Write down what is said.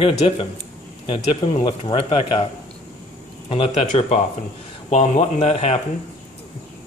Going to dip him. I'm going to dip him and lift him right back out and let that drip off. And while I'm letting that happen,